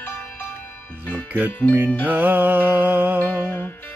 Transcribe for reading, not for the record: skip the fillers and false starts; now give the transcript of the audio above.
Look at me now.